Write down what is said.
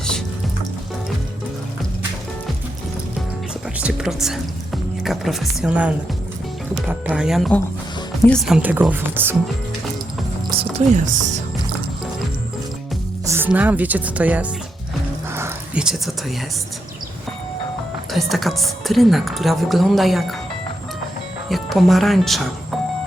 Zobaczcie proce. Jaka profesjonalna. Tu papaja. O, nie znam tego owocu. Co to jest? Znam, wiecie, co to jest? Wiecie, co to jest? To jest taka cytryna, która wygląda jak pomarańcza.